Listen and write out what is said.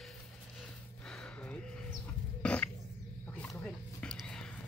Wait. Okay, go ahead.